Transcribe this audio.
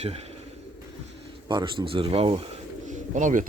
Parę sztuk zerwało. Panowie,